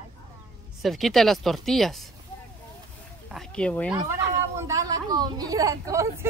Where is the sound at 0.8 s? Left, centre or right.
Centre.